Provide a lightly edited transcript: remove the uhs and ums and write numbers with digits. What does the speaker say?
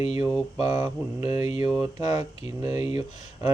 โย ปาหุเนยโย ทักขิเณยโย